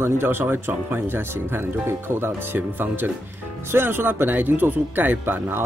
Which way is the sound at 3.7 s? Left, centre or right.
Right.